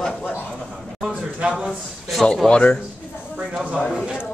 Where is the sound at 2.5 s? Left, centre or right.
Left.